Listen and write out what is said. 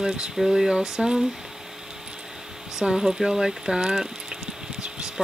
Looks really awesome. So I hope y'all like that.